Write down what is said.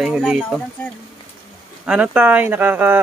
Julito. Ano tay, nakaka